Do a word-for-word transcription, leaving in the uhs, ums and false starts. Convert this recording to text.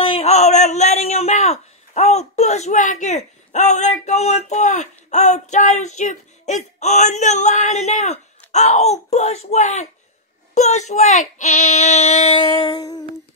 Oh, they're letting him out. Oh, Bushwhacker. Oh, they're going for. Oh, titleship is on the line now. Oh, Bushwhack. Bushwhack. And...